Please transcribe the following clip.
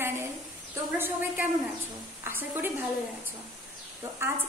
Channel. তোমরা সবাই কেমন আছো? আশা করি ভালোই আছো। তো আজ